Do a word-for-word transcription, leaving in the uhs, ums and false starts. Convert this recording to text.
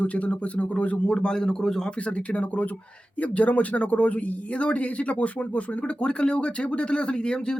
చేతులు నొప్పి వస్తుంది ఒకరోజు, మూడ్ బాలేదని ఒకరోజు, ఆఫీసర్ తిట్టిండని ఒకరోజు, ఇక జ్వరం వచ్చిందని ఒకరోజు, ఏదో ఒకటి చేసి ఇట్లా పోస్ట్పోన్ పోస్ట్పోన్. ఎందుకంటే కోరికలు లేవుగా, చేయబుద్ధి అయితలేదు అసలు. ఇది ఏం జీవితం.